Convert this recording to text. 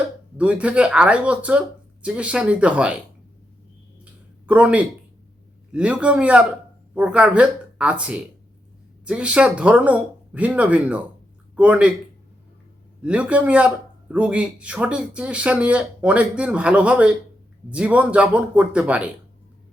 2 থেকে 2.5 বছর চিকিৎসা নিতে হয়। ক্রনিক লিউকেমিয়ার প্রকারভেদ আছে, চিকিৎসার ধরনও ভিন্ন ভিন্ন। ক্রনিক লিউকেমিয়ার রোগী সঠিক চিকিৎসা নিয়ে অনেক দিন ভালোভাবে জীবন যাপন করতে পারে।